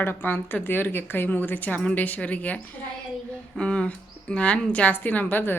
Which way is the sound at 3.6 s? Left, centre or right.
Centre.